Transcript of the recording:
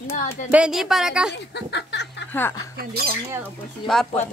Vení para acá. Ja. ¿Quién dijo miedo? Pues sí, va, pues.